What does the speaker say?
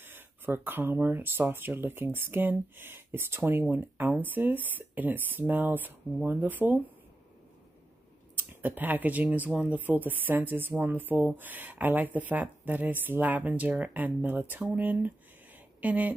For calmer, softer looking skin. It's 21 ounces and it smells wonderful. The packaging is wonderful. The scent is wonderful. I like the fact that it's lavender and melatonin in it.